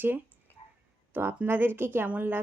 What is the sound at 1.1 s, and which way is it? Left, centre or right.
Speech, right.